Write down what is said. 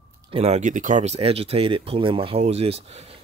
And I get the carpets agitated, pull in my hoses.